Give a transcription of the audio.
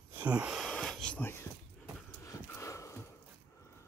So, it's like.